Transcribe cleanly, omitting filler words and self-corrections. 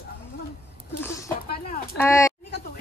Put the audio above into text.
Ay.